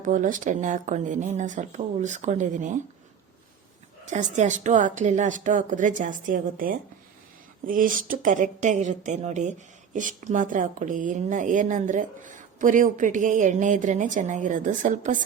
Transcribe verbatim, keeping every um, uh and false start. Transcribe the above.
ಬೌಲಷ್ಟು ಎಣ್ಣೆ ಹಾಕ್ಕೊಂಡಿದ್ದೀನಿ. ಇನ್ನೊಂದು ಸ್ವಲ್ಪ ಉಳಿಸ್ಕೊಂಡಿದ್ದೀನಿ. ಜಾಸ್ತಿ ಅಷ್ಟು ಹಾಕಲಿಲ್ಲ, ಅಷ್ಟು ಹಾಕಿದ್ರೆ ಜಾಸ್ತಿ ಆಗುತ್ತೆ. ಅದು ಎಷ್ಟು ಕರೆಕ್ಟಾಗಿರುತ್ತೆ ನೋಡಿ, ಎಷ್ಟು ಮಾತ್ರ ಹಾಕ್ಕೊಳ್ಳಿ. ಇನ್ನು ಏನಂದರೆ ಪುರಿ ಉಪ್ಪಿಟ್ಟಿಗೆ ಎಣ್ಣೆ ಇದ್ರೇ ಚೆನ್ನಾಗಿರೋದು. ಸ್ವಲ್ಪ.